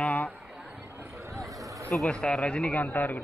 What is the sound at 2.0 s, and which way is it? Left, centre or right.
Speech, centre.